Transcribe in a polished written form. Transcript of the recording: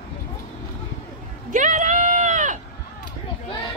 Get up!